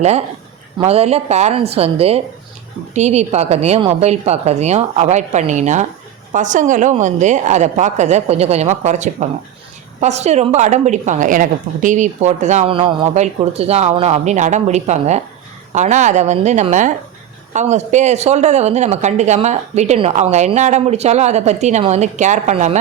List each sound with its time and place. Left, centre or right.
0.8 s speech: right